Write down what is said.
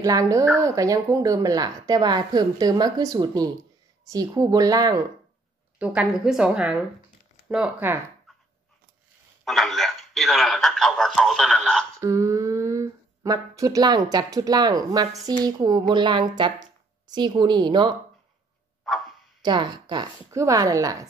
ล่างเด้อ ก็ยังคงเดิมมันล่ะ แต่ว่าเพิ่มเติมมาคือสูตรนี้ สี่คู่บนล่าง ตัวกันก็คือสองหางเนาะค่ะ เท่านั้นแหละ มีเท่านั้นแหละ คันเข้าก็เข้าเท่านั้นล่ะ มักชุดล่างจัดชุดล่าง มักสี่คู่บนล่างจัดสี่คู่นี้เนาะ ครับ จ้ะ ก็คือว่านั่นล่ะ